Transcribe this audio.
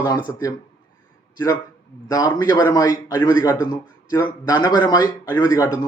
സത്യം. ചിലർ ധാർമ്മികപരമായി അഴിമതി കാട്ടുന്നു, ചിലർ ധനപരമായി അഴിമതി കാട്ടുന്നു.